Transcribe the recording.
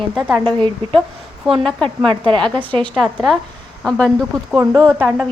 ಅಂತ ತಾಂಡವ್ ಹೇಳಿಬಿಟ್ಟು ಫೋನ್ನ ಕಟ್ ಮಾಡ್ತಾರೆ. ಆಗ ಶ್ರೇಷ್ಠ ಹತ್ರ ಬಂದು ಕೂತ್ಕೊಂಡು ತಾಂಡವ್.